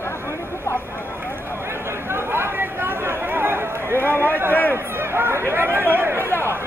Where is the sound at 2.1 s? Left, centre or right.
Right.